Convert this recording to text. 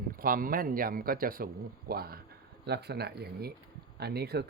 ความแม่นยำก็จะสูงกว่าลักษณะอย่างนี้ อันนี้ก็